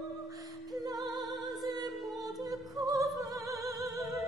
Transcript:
Pleins et mots de couvert.